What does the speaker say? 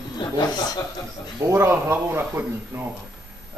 Boural hlavou na chodník, no.